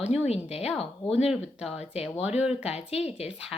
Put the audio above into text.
연휴인데요. 오늘부터 이제 월요일까지 이제